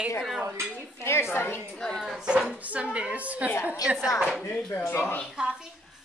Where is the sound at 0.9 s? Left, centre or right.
Left.